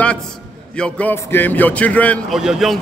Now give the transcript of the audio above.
Start your golf game, your children or your young.